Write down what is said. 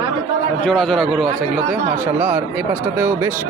জোড়া জোড়া গরু আছে এগুলোতে মাশাআল্লাহ। আর এই পাশটাতেও বেশ।